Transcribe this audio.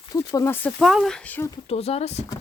Тут понасипала, що тут зараз.